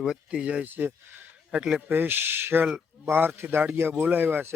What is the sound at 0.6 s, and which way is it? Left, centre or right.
Speech, right.